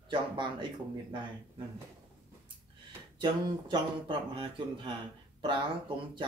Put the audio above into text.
ចង់បានអីក៏មានដែរហ្នឹង។ ចឹងចង់ប្រាប់មហាជនថា ប្រើកុំចាំ។